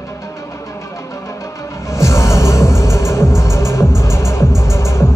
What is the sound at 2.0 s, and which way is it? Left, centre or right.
Music, left.